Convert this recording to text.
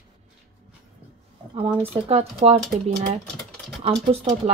Am amestecat foarte bine, am pus tot la